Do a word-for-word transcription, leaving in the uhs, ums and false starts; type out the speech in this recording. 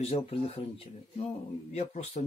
Взял предохранители. Ну, я просто